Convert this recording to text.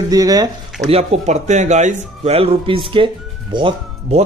दिए गए हैं और ये आपको पड़ते हैं गाइज 12 रुपीज के। बहुत बहुत।